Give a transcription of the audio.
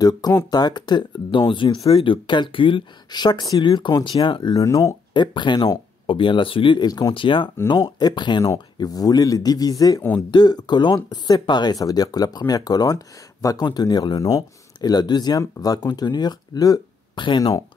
De contact dans une feuille de calcul. Chaque cellule contient le nom et prénom. Ou bien la cellule, elle contient nom et prénom. Et vous voulez les diviser en deux colonnes séparées. Ça veut dire que la première colonne va contenir le nom et la deuxième va contenir le prénom.